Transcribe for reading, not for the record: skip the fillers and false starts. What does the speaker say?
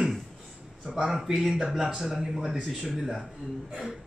So parang fill in the blanks na lang yung mga decision nila.